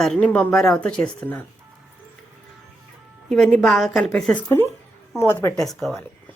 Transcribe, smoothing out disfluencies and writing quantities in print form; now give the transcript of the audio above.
నేను బొంబాయి రవ్వతో చేస్తున్నాను. ఇవన్నీ బాగా కలిపేసేసుకుని మూత పెట్టేసుకోవాలి.